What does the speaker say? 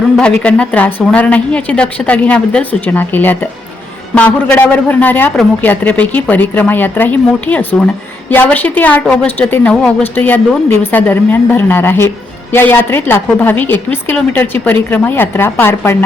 भाविकांना त्रास होणार नाही याची दक्षता घेण्याबद्दल सूचना केल्यात. माहूरगडावर भरणाऱ्या प्रमुख यात्रेपैकी परिक्रमा यात्रा ही मोठी असून यावर्षी ती 8 ऑगस्ट ते 9 ऑगस्ट या 2 दिवसादरम्यान भरणार आहे. या यात्रेत लाखो भाविक 21 किलोमीटरची परिक्रमा यात्रा पार पाडणार.